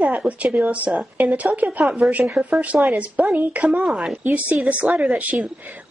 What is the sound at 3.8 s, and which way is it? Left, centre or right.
Speech, centre.